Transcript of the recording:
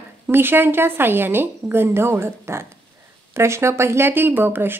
मिशांच्या साहाय्याने गंध ओळखतात. प्रश्न पहिल्यातील ब प्रश्न.